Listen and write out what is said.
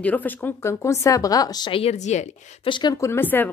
نديرو فاش كنكون صابغه الشعير ديالي. فاش كنكون ما.